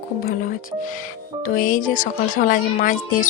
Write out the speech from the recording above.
খুব ভালো আছি। তো এই যে সকাল সকাল আজ মাছ দিয়ে।